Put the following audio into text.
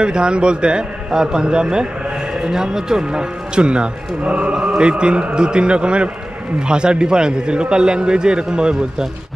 ধান বলতে हैं আর পাঞ্জাব মে? पंजाब में झोना। চুন্না। এই দু তিন রকমের ভাষার ডিফারেন্স আছে, লোকাল ল্যাঙ্গুয়েজে এরকমভাবে বলতে হয়।